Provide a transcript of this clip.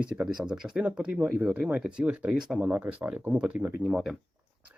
250 запчастинок потрібно, і ви отримаєте цілих 300 мана кристалів. Кому потрібно піднімати.